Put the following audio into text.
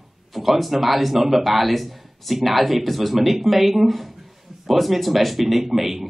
Ein ganz normales, nonverbales Signal für etwas, was wir nicht mögen. Was wir zum Beispiel nicht mögen.